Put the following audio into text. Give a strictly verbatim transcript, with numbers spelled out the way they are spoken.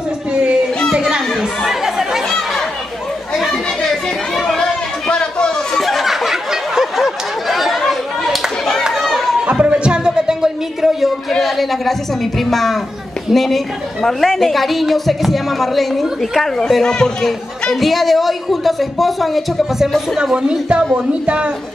Este, integrantes. Ella tiene que decir, quiero chupar a todos. Aprovechando que tengo el micro, yo quiero darle las gracias a mi prima Nene. Marlene. De cariño, sé que se llama Marlene. Y Carlos. Pero porque el día de hoy, junto a su esposo, han hecho que pasemos una bonita, bonita